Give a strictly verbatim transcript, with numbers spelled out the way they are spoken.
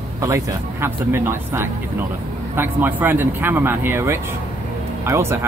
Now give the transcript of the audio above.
For later, perhaps a midnight snack is in order. Thanks to my friend and cameraman here, Rich. I also have